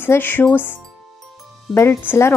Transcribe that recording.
Shoes, பெல்ட்ஸ்லாம்.